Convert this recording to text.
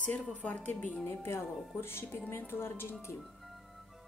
Observă foarte bine pe alocuri și pigmentul argintiu.